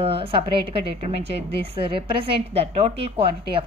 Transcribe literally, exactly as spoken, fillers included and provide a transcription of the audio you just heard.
సపరేట్గా determine చే this represent the total quantity of.